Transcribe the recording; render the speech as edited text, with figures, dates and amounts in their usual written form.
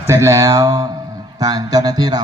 เสร็จแล้วทางเจ้าหน้าที่เรา